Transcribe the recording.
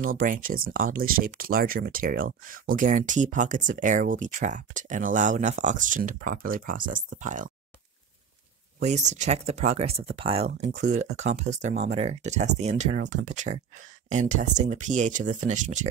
Branches and oddly shaped larger material will guarantee pockets of air will be trapped and allow enough oxygen to properly process the pile. Ways to check the progress of the pile include a compost thermometer to test the internal temperature and testing the pH of the finished material.